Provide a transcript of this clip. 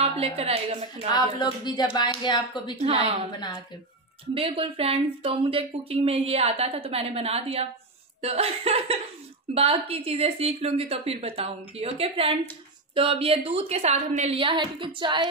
आप लेकर आएगा, मैं खिला। आप लोग भी जब आएंगे आपको भी खिलाएंगे बना के। बिल्कुल फ्रेंड्स, तो मुझे कुकिंग में ये आता था तो मैंने बना दिया, तो बाकी चीजें सीख लूंगी तो फिर बताऊंगी। ओके फ्रेंड्स, तो अब ये दूध के साथ हमने लिया है क्योंकि चाय।